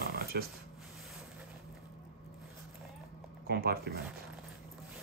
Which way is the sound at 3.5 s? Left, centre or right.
Right.